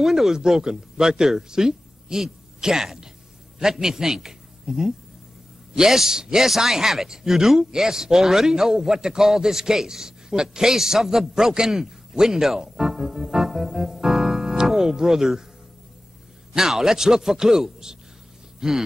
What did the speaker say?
Window is broken back there, see? Egad. Let me think. Mm-hmm. Yes, I have it. You do? Yes. Already? I know what to call this case. The case of the broken window. Oh, brother. Now, let's look for clues.